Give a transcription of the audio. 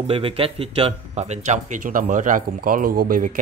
BW phía trên và bên trong khi chúng ta mở ra cũng có logo BW.